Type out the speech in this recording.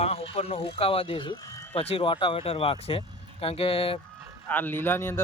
ઉપરનો હુકાવા દઈશું, પછી રોટાવેટર વાગશે, કારણ કે આ લીલાની અંદર.